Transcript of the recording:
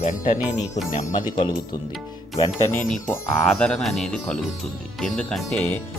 వెంటనే నీకు నెమ్మది కలుగుతుంది, వెంటనే నీకు ఆదరణ అనేది కలుగుతుంది. ఎందుకంటే